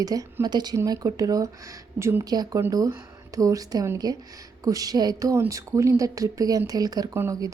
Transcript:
ಇದೆ. ಮತ್ತು ಚಿನ್ಮಯ್ ಕೊಟ್ಟಿರೋ ಜುಮ್ಕಿ ಹಾಕ್ಕೊಂಡು ತೋರಿಸ್ದೆ ಅವನಿಗೆ, ಖುಷಿ ಆಯಿತು. ಅವ್ನು ಸ್ಕೂಲಿಂದ ಟ್ರಿಪ್ಪಿಗೆ ಅಂತ ಹೇಳಿ ಕರ್ಕೊಂಡು ಹೋಗಿದ್ರು.